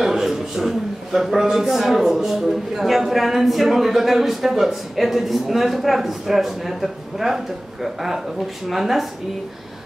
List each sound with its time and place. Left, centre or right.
0.0 s a man's voice: centre